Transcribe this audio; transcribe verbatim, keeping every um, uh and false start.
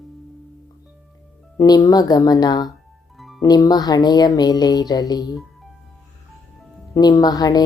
ನಿಮ್ಮ ಗಮನ ನಿಮ್ಮ ಹಣೆಯ ಮೇಲೆ ಇರಲಿ. ನಿಮ್ಮ ಹಣೆ.